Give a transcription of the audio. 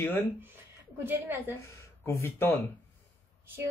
În? Cu ce rimează? Cu Vuitton. Și